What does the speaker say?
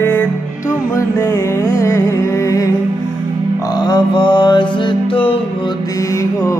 तुमने आवाज तो दी हो।